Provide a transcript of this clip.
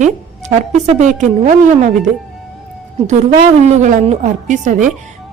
ಅರ್ಪಿಸಬೇಕೆನ್ನುವ ನಿಯಮವಿದೆ. ದುರ್ವಾ ಹುಲ್ಲುಗಳನ್ನು ಅರ್ಪಿಸದೆ.